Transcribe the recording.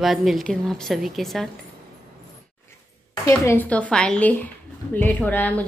बाद मिलती हूँ आप सभी के साथ। हे फ्रेंड्स, तो फाइनली लेट हो रहा है मुझे।